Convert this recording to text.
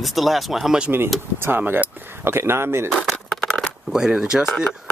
This is the last one. How much minute time I got? Okay, 9 minutes. Go ahead and adjust it.